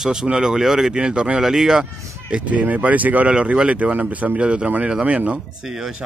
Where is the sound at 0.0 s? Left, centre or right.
Centre.